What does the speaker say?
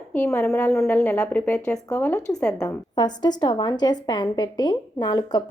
ఈ మరమరాల ఉండలను ఎలా ప్రిపేర్ చేసుకోవాలో చూసేద్దాం. First stove on చేసి ప్యాన్ పెట్టి 4 కప్పుల.